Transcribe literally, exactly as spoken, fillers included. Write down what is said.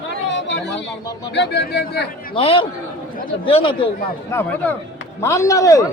মার, দে না দে, মার মার না রে।